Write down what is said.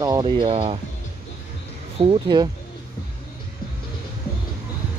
All the food here.